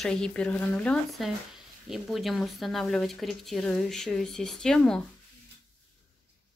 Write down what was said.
Гипергрануляция. И будем устанавливать корректирующую систему.